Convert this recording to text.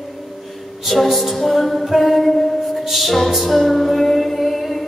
Just one breath could shatter me.